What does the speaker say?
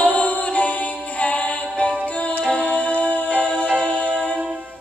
Loading had begun.